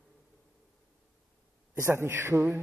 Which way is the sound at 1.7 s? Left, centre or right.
Right.